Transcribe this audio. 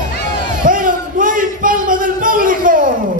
Pero no hay palmas del público.